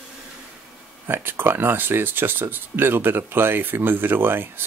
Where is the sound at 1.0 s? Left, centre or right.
Right.